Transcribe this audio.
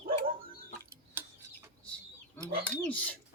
อืม